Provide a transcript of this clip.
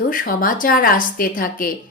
সমাচার আসতে থাকে।